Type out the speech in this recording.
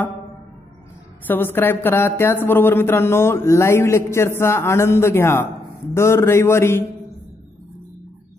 Subscribe करा. त्याचबरोबर मित्रांनो, लाईव्ह लेक्चरचा आनंद घ्या दर रविवारी.